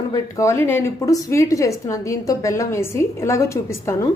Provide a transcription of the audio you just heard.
పెట్టుకోవాలి. నేను ఇప్పుడు స్వీట్ చేస్తున్నాను, దీంతో బెల్లం వేసి ఎలాగో చూపిస్తాను.